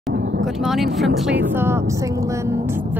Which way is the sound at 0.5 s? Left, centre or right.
Centre.